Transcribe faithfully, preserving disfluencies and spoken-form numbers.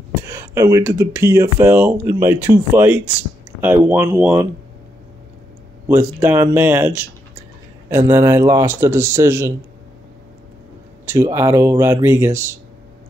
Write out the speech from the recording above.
I went to the P F L in my two fights. I won one with Don Madge, and then I lost a decision to Otto Rodriguez.